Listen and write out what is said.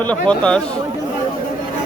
আসলে হতাশ।